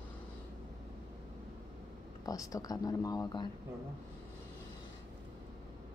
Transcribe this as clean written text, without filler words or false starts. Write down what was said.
Posso tocar normal agora. Normal.